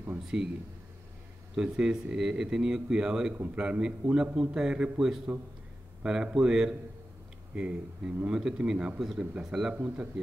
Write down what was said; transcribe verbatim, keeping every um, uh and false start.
Consigue. Entonces eh, he tenido cuidado de comprarme una punta de repuesto para poder eh, en un momento determinado pues reemplazar la punta que